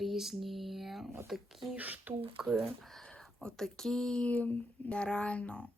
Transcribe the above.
Різні отакі штуки, отакі. Я реально.